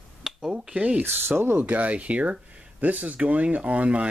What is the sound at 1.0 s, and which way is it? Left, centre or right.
Speech, right.